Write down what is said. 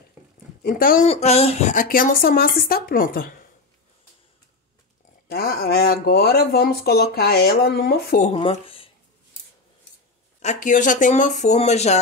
Então, aqui a nossa massa está pronta. Tá? Agora vamos colocar ela numa forma. Aqui eu já tenho uma forma já.